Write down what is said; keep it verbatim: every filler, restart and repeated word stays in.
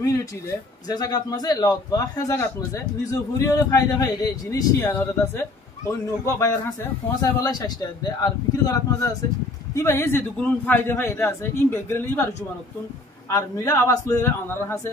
কমিউনিটিরে যে জায়গাত মাঝে লত বা সে জায়গাত মাঝে নিজের শরীরে ফায়দা ফাইদে জিনিস শিয়ানোর আছে অন্য বাইরের হাসে পৌঁছাই বেলায় চেষ্টা দে আর ফিকির করাত মাঝে আছে। ইবা এই যে দুগুণ ফায়দা ফায়দা আছে ইন বেগরেল ইবার জুবানতুন আর মিলা আবাস লইরে অনার হাসে।